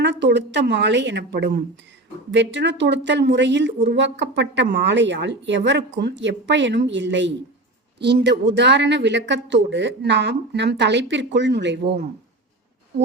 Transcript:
தொடுத்த மாலை எனப்படும். வெற்றெனத் தொடுத்தல் முறையில் உருவாக்கப்பட்ட மாலையால் எவருக்கும் எப்பயனும் இல்லை. இந்த உதாரண விளக்கத்தோடு நாம் நம் தலைப்பிற்குள் நுழைவோம்.